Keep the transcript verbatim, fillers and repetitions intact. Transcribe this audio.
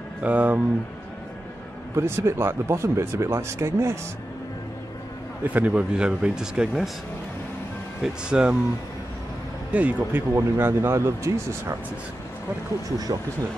Um, but it's a bit like, the bottom bit's a bit like Skegness. If anybody of you's ever been to Skegness. It's, um, yeah, you've got people wandering around in I Love Jesus hats. It's quite a cultural shock, isn't it?